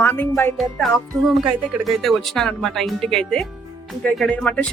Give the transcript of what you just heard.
Morning బయలుదేరితే afternoon కి అయితే ఇక్కడికైతే వచ్చినాను అనమాట ఇంటికైతే. ఇంకా ఇక్కడ ఏమంటే